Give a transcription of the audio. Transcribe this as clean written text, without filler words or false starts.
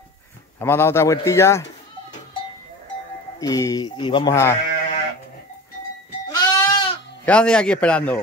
Vamos a dar otra vueltilla y vamos a... ¿Qué haces aquí esperando?